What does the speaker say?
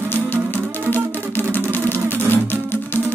(no speech)